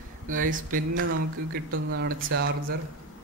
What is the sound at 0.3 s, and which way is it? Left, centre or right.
Speech, right.